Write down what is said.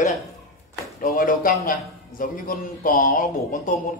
Này, đầu ngoài đầu cong này, giống như con cò bổ con tôm con.